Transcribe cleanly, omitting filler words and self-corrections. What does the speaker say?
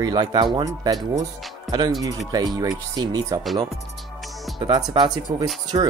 Really like that one, Bed Wars. I don't usually play UHC Meetup a lot, but that's about it for this tutorial.